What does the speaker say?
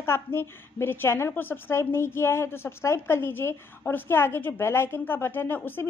आपने मेरे चैनल को सब्सक्राइब नहीं किया है तो सब्सक्राइब कर लीजिए और उसके आगे जो बेल आइकन का बटन है उसे भी।